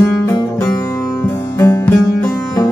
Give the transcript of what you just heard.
(no speech)